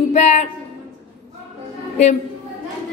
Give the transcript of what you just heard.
Impact.